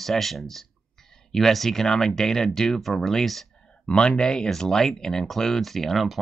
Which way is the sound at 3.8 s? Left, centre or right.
Left.